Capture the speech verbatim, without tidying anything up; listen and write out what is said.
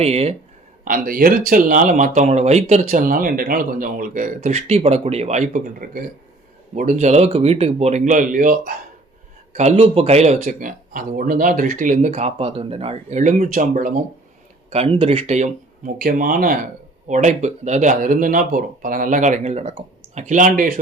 அந்த எரிச்சல்னால, மற்றவங்களோட வயித்தெரிச்சல்னால இன்றைய நாள் கொஞ்சம் உங்களுக்கு திருஷ்டி படக்கூடிய வாய்ப்புகள் இருக்குது. முடிஞ்ச அளவுக்கு வீட்டுக்கு போகிறீங்களோ இல்லையோ, கல்லுப்பு கையில் வச்சுக்கோங்க. அது ஒன்று தான் திருஷ்டிலேருந்து காப்பாற்றும் இந்த நாள். எலுமிச்சம்பழமும் கண் திருஷ்டியும் முக்கியமான உடைப்பு, அதாவது அது இருந்துன்னா போதும், பல நல்ல காரியங்கள் நடக்கும். அகிலாண்டேஸ்வரி.